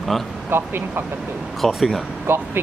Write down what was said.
Huh? Goffin cockatoo. Coughing ah? Goffin.